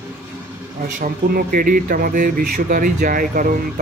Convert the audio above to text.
আর সম্পূর্ণ ক্রেডিট আমাদের বিশ্বদারই যায়, কারণ।